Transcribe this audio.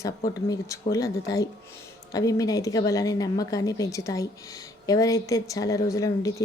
Support, మెచ్చుకోలు అందుతాయి. అవి మీ నైతిక బలాన్ని, నమ్మకాన్ని పెంచుతాయి. ఎవరైతే చాలా రోజుల నుండి.